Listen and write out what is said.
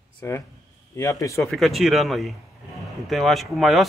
Certo? E a pessoa fica tirando aí. Então eu acho que o maior